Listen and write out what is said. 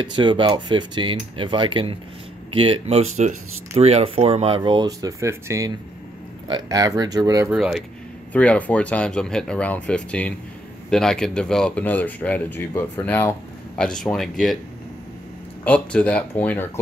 To about 15. If I can get most of 3 out of 4 of my rolls to 15 average or whatever, like 3 out of 4 times I'm hitting around 15, then I can develop another strategy. But for now, I just want to get up to that point or